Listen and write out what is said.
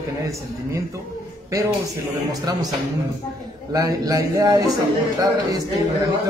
Tener el sentimiento, pero se lo demostramos al mundo. La idea es aportar este granito.